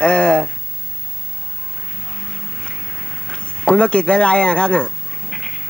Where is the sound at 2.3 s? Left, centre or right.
Left.